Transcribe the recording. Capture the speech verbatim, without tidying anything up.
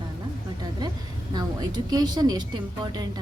ಅಲ್ಲ, ಬಟ್ ಆದರೆ ನಾವು ಎಜುಕೇಷನ್ ಎಷ್ಟು ಇಂಪಾರ್ಟೆಂಟ್.